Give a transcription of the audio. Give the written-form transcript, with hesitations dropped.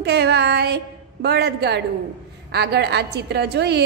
કહેવાય? બળદગાડું. આગળ આ ચિત્ર જોઈએ.